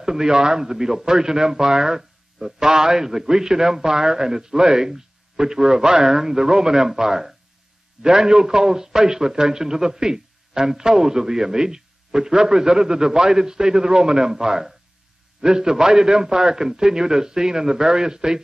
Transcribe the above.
And the arms, the Medo-Persian Empire, the thighs, the Grecian Empire, and its legs, which were of iron, the Roman Empire. Daniel calls special attention to the feet and toes of the image, which represented the divided state of the Roman Empire. This divided empire continued as seen in the various states.